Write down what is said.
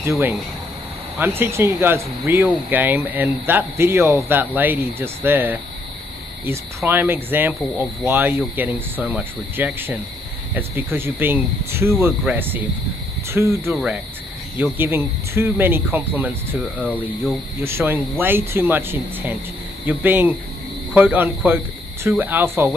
Doing. I'm teaching you guys real game, and that video of that lady just there is prime example of why you're getting so much rejection. It's because you're being too aggressive, too direct. You're giving too many compliments too early. You're showing way too much intent. You're being quote unquote too alpha.